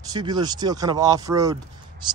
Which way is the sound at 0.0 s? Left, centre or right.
Centre.